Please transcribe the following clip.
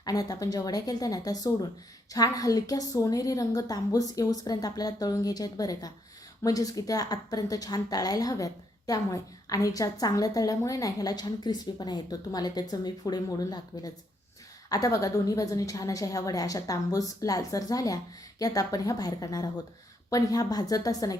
आणि आता आपण ज्या वड्या केल्या ना त्या सोडून छान हलक्या सोनेरी रंग तांबूस येऊसपर्यंत आपल्याला तळून घ्यायच्या आहेत बरं का. म्हणजेच की त्या आतपर्यंत छान तळायला हव्यात त्यामुळे, आणि ज्या चांगल्या तळल्यामुळे ना ह्याला छान क्रिस्पीपणा येतो. तुम्हाला त्याचं मी पुढे मोडून दाखवेलच. आता बघा दोन्ही बाजूनी छान अशा ह्या वड्या अशा तांबूस लालसर झाल्या की आता आपण ह्या बाहेर काढणार आहोत. पण ह्या भाजत असताना.